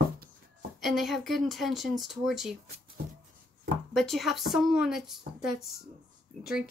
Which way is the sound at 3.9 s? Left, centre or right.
Centre.